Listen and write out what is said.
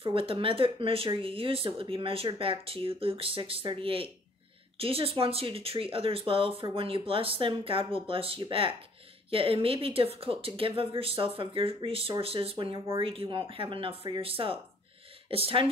For with the measure you use, it will be measured back to you. Luke 6:38. Jesus wants you to treat others well, for when you bless them, God will bless you back. Yet it may be difficult to give of yourself, of your resources, when you're worried you won't have enough for yourself. It's time